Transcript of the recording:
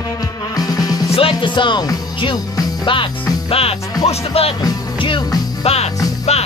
Select the song. Juke, box, box. Push the button. Juke, box, box.